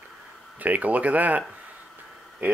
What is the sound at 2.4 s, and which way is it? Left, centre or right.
Speech, right.